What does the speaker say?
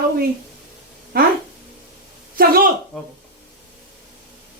Eh. Ha? Sagot! Opo.